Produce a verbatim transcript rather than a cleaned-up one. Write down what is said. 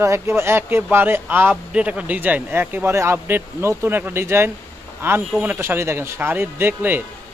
একেবারে একেবারে আপডেট একটা ডিজাইন, একেবারে আপডেট নতুন একটা ডিজাইন, আনকমন একটা শাড়ি। দেখেন শাড়ি দেখলে।